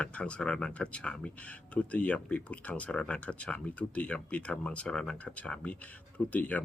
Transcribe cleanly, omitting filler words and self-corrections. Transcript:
Saṅghaṃ saraṇaṃ gacchāmi. Dutiyampi buddhaṃ saraṇaṃ gacchāmi. Dutiyampi dhammaṃ saraṇaṃ gacchāmi. Dutiyampi